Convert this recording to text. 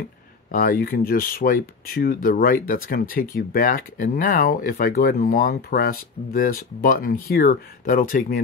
You can just swipe to the right. That's going to take you back. And now if I go ahead and long press this button here, that'll take me